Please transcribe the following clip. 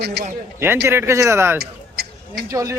यांचे रेट कसे दादा आज? यांची.